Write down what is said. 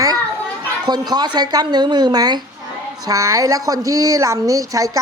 คนเคาะใช้กล้ามเนื้อมือไหม ใช้แล้วคนที่รำนี่ใช้กล้าม